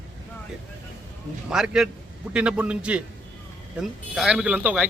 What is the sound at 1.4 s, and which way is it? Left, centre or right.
A man's voice, centre.